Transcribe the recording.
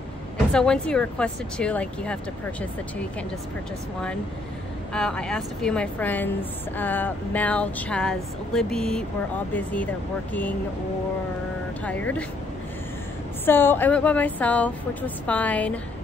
And so once you requested two, like you have to purchase the two, you can't just purchase one. I asked a few of my friends, Mel, Chaz, Libby, were all busy, they're working or tired. So I went by myself, which was fine.